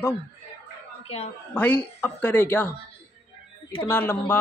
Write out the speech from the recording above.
क्या भाई अब करे क्या, इतना लंबा।